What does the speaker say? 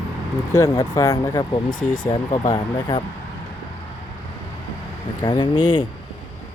มีเครื่องอัดฟางนะครับผม400,000กว่าบาทนะครับ อาการยังมี